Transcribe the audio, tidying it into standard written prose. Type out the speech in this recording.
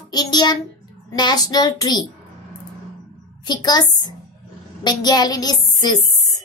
Indian national tree? Ficus benghalensis.